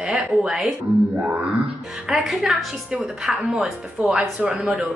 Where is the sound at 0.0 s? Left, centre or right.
Centre.